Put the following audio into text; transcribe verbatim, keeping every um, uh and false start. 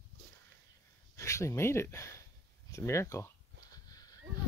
Actually made it. It's a miracle.